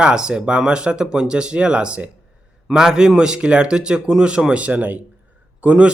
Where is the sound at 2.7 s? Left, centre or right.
Centre.